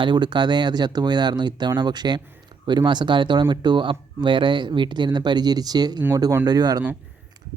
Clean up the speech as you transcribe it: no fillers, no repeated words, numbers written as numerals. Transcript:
കൊടുക്കാതെ അത് ചത്തുപോയതായിരുന്നു. ഇത്തവണ പക്ഷേ ഒരു മാസക്കാലത്തോളം ഇട്ടു, വേറെ വീട്ടിലിരുന്ന് പരിചരിച്ച് ഇങ്ങോട്ട് കൊണ്ടുവരുമായിരുന്നു.